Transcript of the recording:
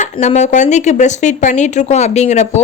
நம்ம குழந்தைக்கு breast feet பண்ணிட்டு இருக்கோம் அப்படிங்கிறப்போ.